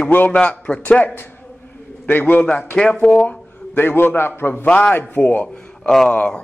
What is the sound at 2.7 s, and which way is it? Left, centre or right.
Speech, left.